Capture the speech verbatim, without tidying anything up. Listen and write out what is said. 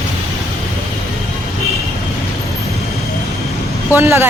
Phone लगा.